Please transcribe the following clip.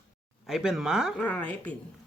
అయిపోయిందమ్మా? అయిపోయింది.